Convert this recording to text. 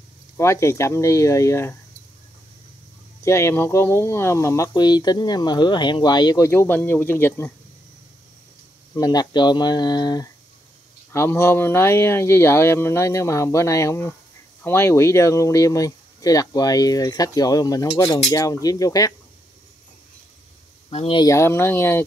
Quá trời chậm đi rồi chứ em không có muốn mà mất uy tín mà hứa hẹn hoài với cô chú bên vụ chân vịt nè. Mình đặt rồi mà hôm hôm nói với vợ em nói nếu mà bữa nay không ấy hủy đơn luôn đi em ơi, chứ đặt hoài rồi khách gọi mà mình không có đường giao, mình kiếm chỗ khác. Mà em nghe vợ em nói nghe.